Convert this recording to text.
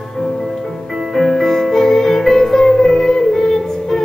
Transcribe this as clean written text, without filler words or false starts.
There is a room that's